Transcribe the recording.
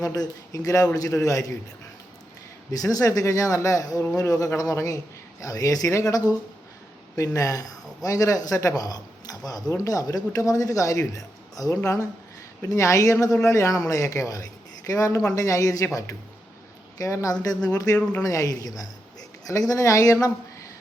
എന്നിട്ട് ഇൻകിലാബ് വിളിച്ചിട്ടൊരു കാര്യമില്ല. ബിസിനസ് എടുത്തു കഴിഞ്ഞാൽ നല്ല റൂമിലുമൊക്കെ കിടന്നുറങ്ങി AC-യിലേ കിടക്കൂ, പിന്നെ ഭയങ്കര സെറ്റപ്പാവാം. അപ്പോൾ അതുകൊണ്ട് അവരെ കുറ്റം പറഞ്ഞിട്ട് കാര്യമില്ല. അതുകൊണ്ടാണ് പിന്നെ ന്യായീകരണ തൊഴിലാളിയാണ് നമ്മൾ AK Balan. AK ബാലന് പണ്ടേ ന്യായീകരിച്ചേ പറ്റൂ. AK ബാലൻ അതിന്റെ നിവൃത്തികേട് കൊണ്ടാണ് ന്യായീകരിക്കുന്നത്. അല്ലെങ്കിൽ തന്നെ ന്യായീകരണം.